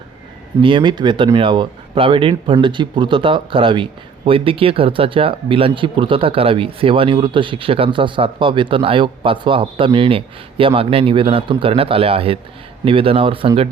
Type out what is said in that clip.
नियमित वेतन मिळावं, प्रॉव्हिडंट फंडची पूर्तता करावी, वैद्यकीय खर्चाच्या बिलांची पूर्तता करावी, सेवानिवृत्त शिक्षकांचा सातवा वेतन आयोग पाचवा हप्ता मिळणे या मागण्या निवेदनातून करण्यात आल्या आहेत. निवेदनावर संघटने.